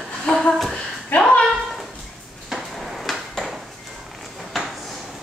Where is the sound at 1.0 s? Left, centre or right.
Left.